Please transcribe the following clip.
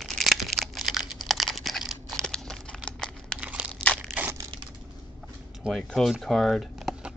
White code card.